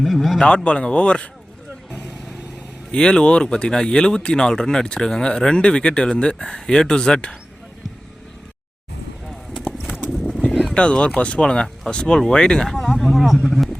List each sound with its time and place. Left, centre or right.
0.0 s speech: centre
0.3 s speech: left
2.9 s speech: centre
10.1 s clip-clop: centre
11.2 s speech: left
12.6 s speech: centre